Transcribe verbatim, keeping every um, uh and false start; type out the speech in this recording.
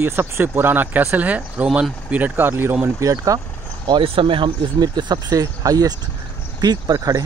ये सबसे पुराना कैसल है रोमन पीरियड का, early Roman period का। और इस समय हम इज़मिर के सबसे हाईएस्ट पीक पर खड़े हैं।